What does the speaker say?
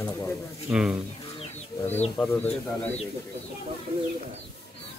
అదేం పద్ధతి?